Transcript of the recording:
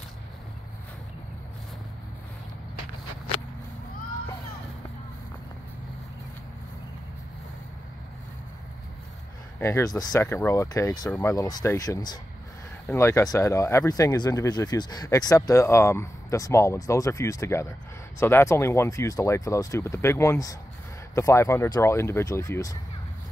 And here's the second row of cakes, or my little stations. And like I said, everything is individually fused except the small ones. Those are fused together. So that's only one fused leg for those two. But the big ones, the 500s, are all individually fused.